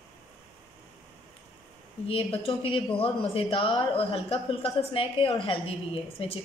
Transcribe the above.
ये बच्चों के लिए बहुत मज़ेदार और हल्का फुल्का सा स्नैक है और हेल्दी भी है। इसमें।